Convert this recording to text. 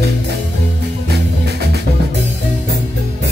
(no speech)